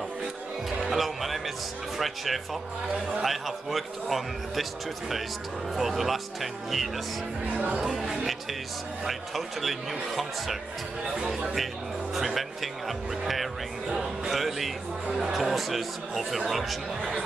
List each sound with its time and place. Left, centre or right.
0.7 s music: centre
2.0 s speech: centre
5.8 s speech: centre
11.2 s speech: centre
11.5 s speech: centre